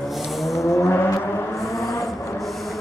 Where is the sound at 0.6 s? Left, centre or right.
Left.